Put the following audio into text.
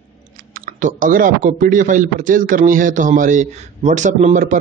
तो अगर आपको PDF file purchase करनी है तो हमारे व्हाट्सएप नंबर पर।